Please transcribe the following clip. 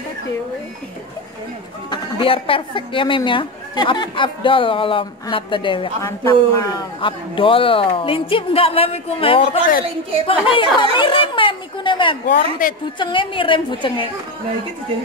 Biar perfect ya, Mem ya. Afdol kalau nata dewe. Mantap, Mam. Abdol. Lincip enggak, Mem, iku, Mem? Worth it. Kok miring, Mem, iku ne, Mem. Worth it. Bucenge miring bucenge. Lah iki.